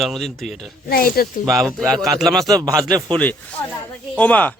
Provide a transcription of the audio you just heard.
জন্মদিন তুই এটা। না, এটা তুই। বা আর কাতলা মাছ তো ভাজলে ফোলে। ও মা।